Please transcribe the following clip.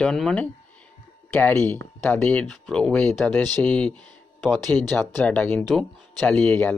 On মানে carry, তাদের way, তাদের সেই পথের যাত্রাটা কিন্তু চালিয়ে গেল।